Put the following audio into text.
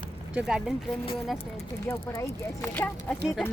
જો ગાર્ડન પ્રેમીઓના જગ્યા ઉપર આવી ગયા છીએ કા?